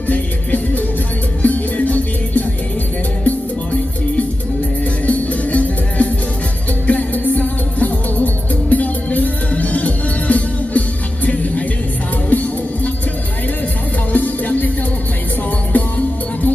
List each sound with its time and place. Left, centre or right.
0.1 s music: left
5.0 s music: left
12.3 s music: left
14.1 s music: left
15.7 s music: left